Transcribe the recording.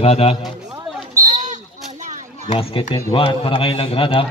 Lagrada. Basket and one para kay Lagrada.